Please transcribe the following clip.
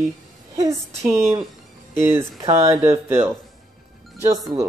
His team is kind of filth. Just a little.